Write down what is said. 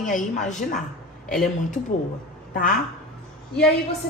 Aí imaginar. Ela é muito boa, tá? E aí você